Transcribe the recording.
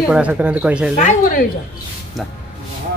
Pana Sankranti କହିସାରିଲେ।